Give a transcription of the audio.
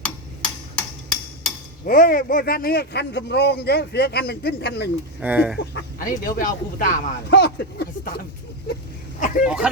เฮ้ยบริษัทนี้คันสำรองเยอะเสียคันหนึ่งขึ้นคันหนึ่ง เออ อันนี้เดี๋ยวไปเอาคูปต้ามาเลย สตาร์ท อ๋อคัน